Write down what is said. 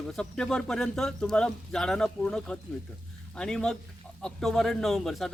सप्टेंबरपर्यंत तुम्हाला झाडांना पूर्ण खत मिळतं आणि मग ऑक्टोबर आणि नोव्हेंबर.